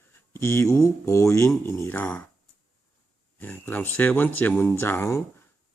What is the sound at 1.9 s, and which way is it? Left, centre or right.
Speech, left.